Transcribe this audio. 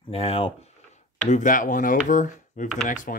Now, move that one over, move the next one.